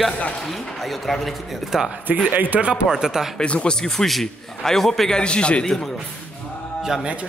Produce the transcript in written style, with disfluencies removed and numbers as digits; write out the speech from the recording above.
Tá aqui, aí eu trago ele aqui dentro. Tá, tem que... Aí tranca a porta, tá? Pra eles não conseguirem fugir. Aí eu vou pegar eles de jeito. Ali, já mete a